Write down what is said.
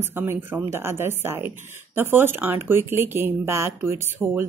Coming from the other side. The first ant quickly came back to its hole.